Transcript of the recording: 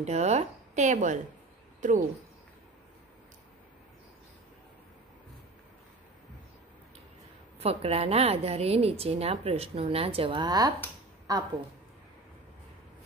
The table. True. ફકરાના આધારે નીચેના પ્રશ્નોના જવાબ આપો.